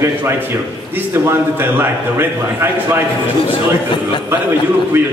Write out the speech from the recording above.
Get right here. This is the one that I like, the red one. I tried it. It looks good. By the way, you look weird.